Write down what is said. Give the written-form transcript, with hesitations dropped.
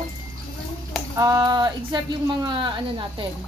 Except yung mga ano natin.